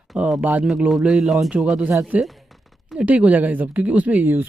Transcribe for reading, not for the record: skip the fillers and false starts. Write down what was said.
बाद में globally launch होगा तो शायद से ठीक हो जाएगा ये सब, क्योंकि उसमें।